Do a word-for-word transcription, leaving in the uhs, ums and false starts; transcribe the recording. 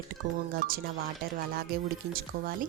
పెట్టుకోగా వచ్చిన వాటర్ అలాగే ఉడికించుకోవాలి.